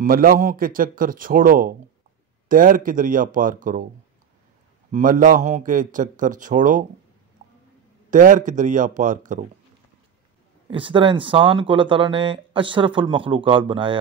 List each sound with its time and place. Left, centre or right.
0.0 s a man's voice: right
4.9 s a man's voice: right
7.4 s a sound: right
8.1 s a man's voice: right
10.7 s speech: centre